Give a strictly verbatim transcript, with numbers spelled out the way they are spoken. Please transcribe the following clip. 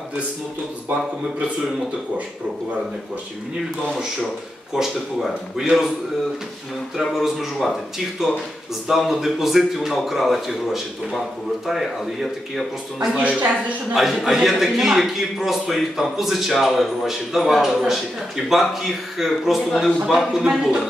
Десь, ну, тут з банком ми працюємо також про повернення коштів. Мені відомо, що кошти повернені. Бо є роз, е, треба розмежувати. Ті, хто здав на депозит і вона вкрала ті гроші, то банк повертає, але є такі, я просто не А є знаю. щезли, що А, а є такі, які просто їх там позичали гроші, давали гроші, Так, так, так. і банк їх просто вони в банку не були.